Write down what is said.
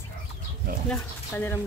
Oo. No, kanilang.